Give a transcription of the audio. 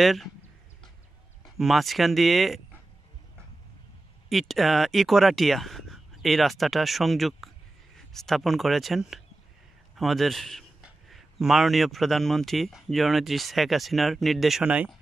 এর মাঝখান দিয়ে ইকরাটিয়া এই রাস্তাটা সংযোগ স্থাপন করেছেন আমাদের মাননীয় প্রধানমন্ত্রী জননেত্রী শেখ হাসিনার নির্দেশনায়।